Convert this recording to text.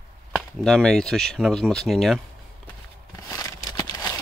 Damy jej coś na wzmocnienie.